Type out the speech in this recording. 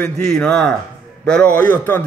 Juventino, eh. Però io ho tanti.